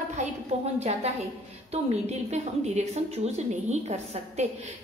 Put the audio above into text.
5 पहुंच जाता है तो मिडिल पे हम डायरेक्शन चूज नहीं कर सकते।